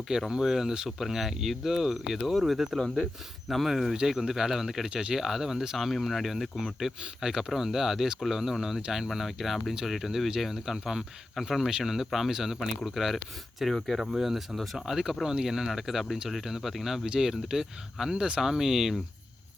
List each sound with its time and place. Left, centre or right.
0.3 s speech: centre
4.9 s speech: right
5.1 s speech: centre
14.0 s speech: centre
14.8 s speech: centre